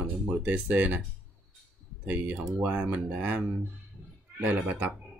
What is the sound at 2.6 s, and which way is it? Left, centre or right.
Speech, right.